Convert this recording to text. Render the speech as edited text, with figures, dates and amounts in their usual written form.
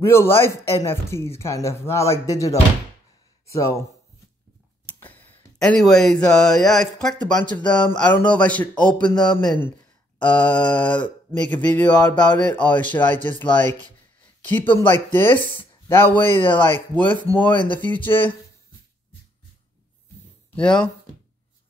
Real life NFTs, kind of, not like digital. So anyways, yeah, I've collected a bunch of them. I don't know if I should open them and make a video out about it, or should I just like keep them like this? That way they're like worth more in the future. You know?